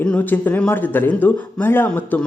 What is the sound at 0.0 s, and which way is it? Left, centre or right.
Speech, centre.